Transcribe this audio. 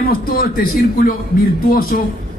Todo este círculo virtuoso.